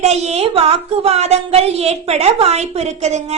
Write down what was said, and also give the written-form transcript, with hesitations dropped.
இடையே வாக்குவாதங்கள் ஏற்பட வாய்ப்பு இருக்குதுங்க.